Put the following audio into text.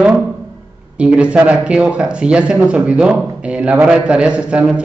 Ingresar a qué hoja. Si ya se nos olvidó, en la barra de tareas está nuestro